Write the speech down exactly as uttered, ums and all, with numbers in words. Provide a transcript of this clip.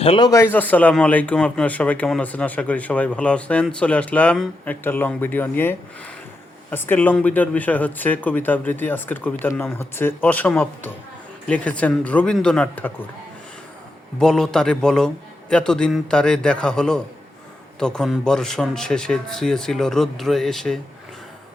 Hello guys, আসসালামু আলাইকুম। আপনারা সবাই কেমন আছেন? আশা করি সবাই ভালো আছেন। চলে আসলাম একটা লং ভিডিও নিয়ে। আজকের লং ভিডিওর বিষয় হচ্ছে কবিতা আবৃত্তি। আজকের কবিতার নাম হচ্ছে অসমাপ্ত, লিখেছেন রবীন্দ্রনাথ ঠাকুর। বলো তারে বলো, এতদিন তারে দেখা হলো, তখন বর্ষণ শেষে শুয়েছিল রৌদ্র এসে।